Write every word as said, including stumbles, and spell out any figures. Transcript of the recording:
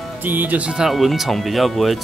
第一就是它蚊虫比较不会。